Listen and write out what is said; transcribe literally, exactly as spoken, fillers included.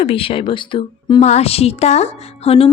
বিষয়বস্তু। মা সীতা হনুমান।